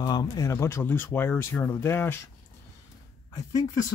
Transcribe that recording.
And a bunch of loose wires here under the dash. I think this